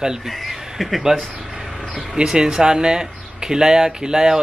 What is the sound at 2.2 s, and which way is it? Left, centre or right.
Speech, centre.